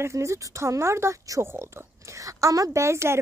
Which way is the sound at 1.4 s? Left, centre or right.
Right.